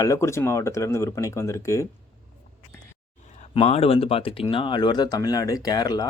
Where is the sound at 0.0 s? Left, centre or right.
Left.